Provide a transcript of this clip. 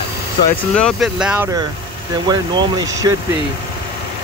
So it's a little bit louder than what it normally should be.